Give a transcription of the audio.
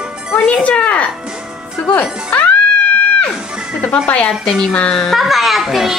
お兄ちゃん。すごい。あー！ちょっとパパやってみます。パパやってみ。